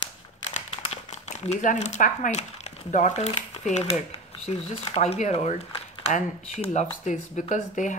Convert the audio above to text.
These are in fact my daughter's favorite. She's just 5-year-old and she loves this because they